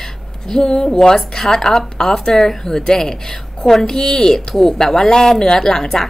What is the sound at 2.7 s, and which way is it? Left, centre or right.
Speech, left.